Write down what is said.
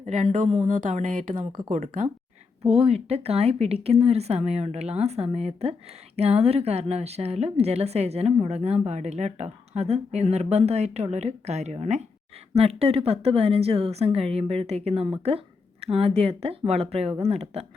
രണ്ടോ മൂന്നോ തവണയായിട്ട് നമുക്ക് കൊടുക്കാം. പൂവിട്ട് കായ് പിടിക്കുന്ന ഒരു സമയമുണ്ടല്ലോ, ആ സമയത്ത് യാതൊരു കാരണവശാലും ജലസേചനം മുടങ്ങാൻ പാടില്ല കേട്ടോ. അത് നിർബന്ധമായിട്ടുള്ളൊരു കാര്യമാണേ. നട്ടൊരു 10-15 ദിവസം കഴിയുമ്പോഴത്തേക്ക് നമുക്ക് ആദ്യത്തെ വളപ്രയോഗം നടത്താം.